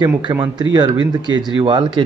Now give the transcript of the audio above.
के मुख्यमंत्री अरविंद केजरीवाल के।